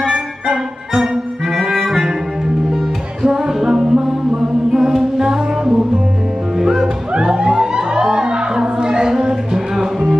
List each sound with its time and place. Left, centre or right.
1.5 s music: centre
3.3 s music: centre
7.2 s music: right
9.3 s music: centre